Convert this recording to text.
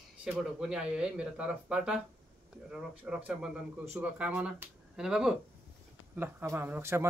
सेबोटो पनि आयो है मेरो तर्फबाट। रक्षाबन्धनको शुभकामना, हैन बाबु? ल अब हाम्रो रक्षाबन्धन।